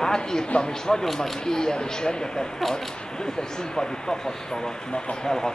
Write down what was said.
Átírtam, és nagyon nagy kéjjel, és rengeteg az összes színpadi tapasztalatnak a felhasználása.